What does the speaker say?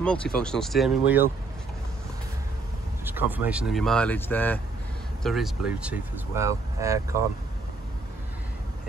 Multifunctional steering wheel. Just confirmation of your mileage there. There is Bluetooth as well, aircon.